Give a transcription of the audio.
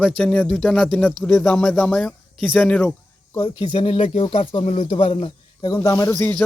বাচ্চা নিয়ে দুইটা নাতি নাত করে জামাইও খিসানি রোগ, খিসানি নিলে কেউ কাজকর্মে লইতে পারে না। এখন জামাইরও চিকিৎসা।